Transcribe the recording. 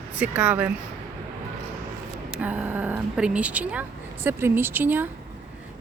Цікаве приміщення. Це приміщення.